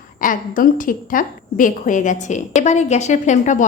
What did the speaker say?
একদম ঠিকঠাক বেক হয়ে গেছে। এবারে গ্যাসের ফ্লেমটা